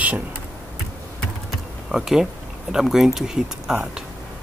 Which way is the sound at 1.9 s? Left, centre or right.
Centre.